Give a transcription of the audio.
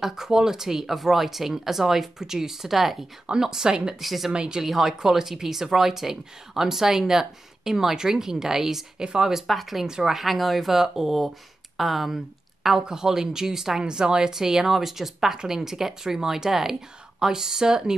A quality of writing as I've produced today. I'm not saying that this is a majorly high quality piece of writing. I'm saying that in my drinking days, if I was battling through a hangover or alcohol-induced anxiety and I was just battling to get through my day, I certainly